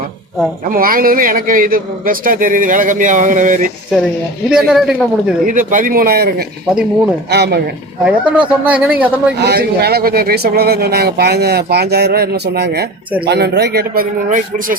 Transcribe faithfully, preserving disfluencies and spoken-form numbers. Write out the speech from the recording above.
ஆ. நம்ம வாங்கினதுமே எனக்கு இது பெஸ்டா தெரியுது, விலை கம்மியா வாங்கின மாதிரி. சரிங்க. இது என்ன ரேட்டுக்குண்ணா முடிஞ்சது? இது பதிமூணாயிரங்க. பதிமூணு. ஆமாங்க. ஆ, எத்தனை ரூபா சொன்னாங்க? நீங்க எத்தனை ரூபாய்க்கு முடிச்சீங்க? ஆ, இவங்க விலை கொஞ்சம் ரீசனபிளா தான் சொன்னாங்க. பாஞ்ச பாஞ்சாயிரம் ரூபாய் என்ன சொன்னாங்க. சரி. பன்னெண்டு ரூபாய்க்கு கேட்டு பதிமூணு ரூபாய்க்கு பிடிச்ச.